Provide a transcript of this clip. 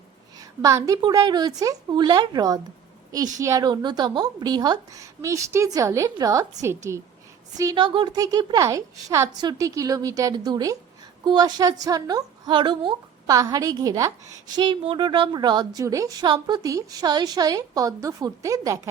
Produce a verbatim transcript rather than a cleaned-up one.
বান্দিপুরায় রয়েছে উলার হ্রদ, এশিয়ার অন্যতম বৃহৎ মিষ্টি জলের হ্রদ সেটি। শ্রীনগর থেকে প্রায় সাতষট্টি কিলোমিটার দূরে কুয়াশাচ্ছন্ন হরমুখ পাহাড়ে ঘেরা সেই মনোরম হ্রদ জুড়ে সম্প্রতি শয়ে শয়ে পদ্ম ফুটতে দেখা।